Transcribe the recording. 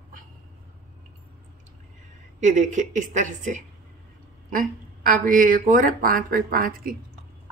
ये देखिए इस तरह से। अब ये एक और है 5 बाई 5 की।